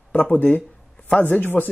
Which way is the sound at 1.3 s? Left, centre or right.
Left.